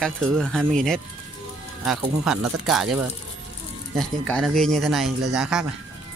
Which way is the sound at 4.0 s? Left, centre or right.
Centre.